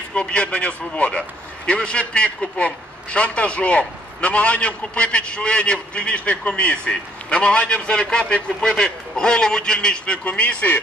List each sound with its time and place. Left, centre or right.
0.1 s a man's voice: left